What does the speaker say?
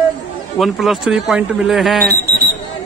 1+3 point मिले हैं।